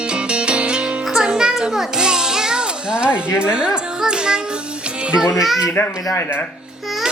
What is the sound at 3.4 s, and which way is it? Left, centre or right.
A child's voice, centre.